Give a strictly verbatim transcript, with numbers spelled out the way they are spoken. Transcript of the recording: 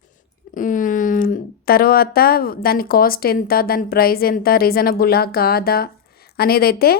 తర్వాత దాని కాస్ట్ ఎంత, దాని ప్రైస్ ఎంత, రీజనబులా కాదా అనేది అయితే.